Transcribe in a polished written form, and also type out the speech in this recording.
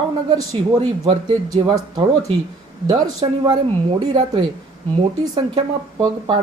ભાવનગર, શિહોરી, વરતેજ જેવા સ્થળોથી દર શનિવારે મોડી રાત્રે મોટી સંખ્યામાં પગપાળા.